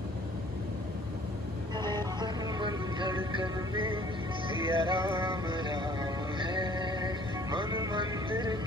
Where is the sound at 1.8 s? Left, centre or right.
Centre.